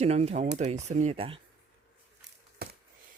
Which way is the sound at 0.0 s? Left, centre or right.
Right.